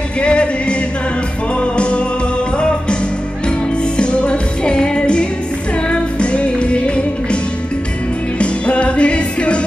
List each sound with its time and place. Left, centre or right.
0.2 s music: left
3.4 s music: left
8.4 s music: left